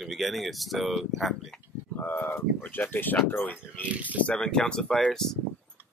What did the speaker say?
The beginning is still happening. Ojepe Shakawi, I mean, the seven council fires.